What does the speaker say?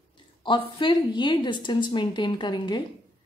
और फिर ये डिस्टेंस मेंटेन करेंगे।